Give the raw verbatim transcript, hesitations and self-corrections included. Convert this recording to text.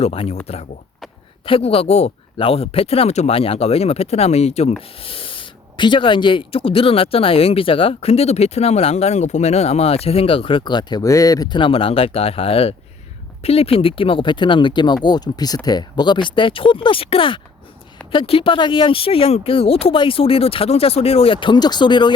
많이 오더라고. 태국하고 라오스, 베트남은 좀 많이 안 가. 왜냐면 베트남이 좀 비자가 이제 조금 늘어났잖아요, 여행 비자가. 근데도 베트남을 안 가는 거 보면은 아마 제 생각은 그럴 것 같아요. 왜 베트남을 안 갈까? 잘. 필리핀 느낌하고 베트남 느낌하고 좀 비슷해. 뭐가 비슷해? 존나 시끄러. 그냥 길바닥에 그냥 씨 그냥 그 오토바이 소리로, 자동차 소리로, 야 경적 소리로.